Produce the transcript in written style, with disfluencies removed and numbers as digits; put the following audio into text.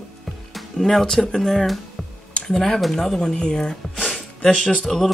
nail tip in there. And then I have another one here that's just a little